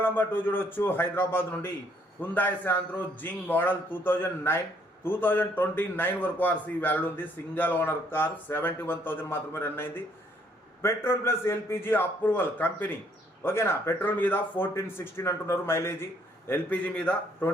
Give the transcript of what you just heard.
Number 2 చూడవచ్చు. హైదరాబాద్ నుండి Hyundai Santro Xing model 2009, 2029 వరకు ఆర్సీ వ్యాలిడ్ ఉంది. Single owner car, 71,000 మాత్రమే రన్ అయింది. Petrol plus LPG approval company, ఓకేనా? పెట్రోల్ మీద 14-16 అంటున్నారు మైలేజీ, ఎల్పిజి మీద.